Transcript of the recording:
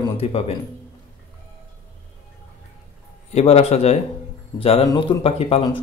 মধ্যেই পাবেন। এবার আসা যায় যারা নতুন পাখি পালন।